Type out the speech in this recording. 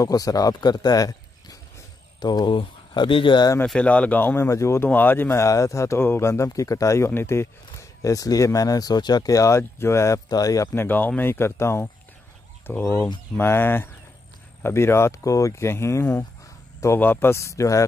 को सराब करता है। तो अभी जो है मैं फ़िलहाल गांव में मौजूद हूँ। आज ही मैं आया था तो गंदम की कटाई होनी थी, इसलिए मैंने सोचा कि आज जो है इफ्तारी अपने गांव में ही करता हूँ। तो मैं अभी रात को यहीं हूँ, तो वापस जो है।